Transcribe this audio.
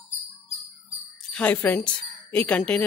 Hi friends, ఈ container.